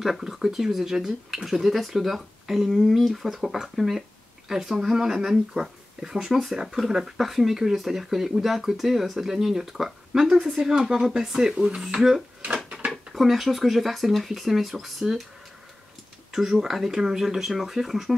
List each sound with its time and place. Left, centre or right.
0.0 s speech: centre
5.5 s speech: centre
13.1 s speech: centre
16.3 s speech: centre